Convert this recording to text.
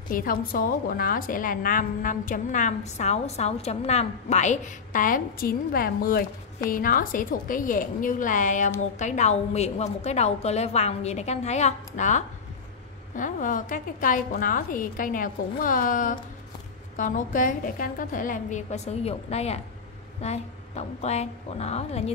Thì thông số của nó sẽ là 5, 5.5, 6, 6.5, 7, 8, 9 và 10. Thì nó sẽ thuộc cái dạng như là một cái đầu miệng và một cái đầu cờ lê vòng gì này, các anh thấy không? Đó. Đó, và các cái cây của nó thì cây nào cũng còn ok để các anh có thể làm việc và sử dụng đây ạ. Đây, tổng quan của nó là như.